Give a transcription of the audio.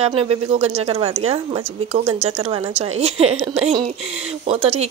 आपने बेबी को गंजा करवा दिया, बेबी को गंजा करवाना चाहिए। नहीं, वो तो ठीक।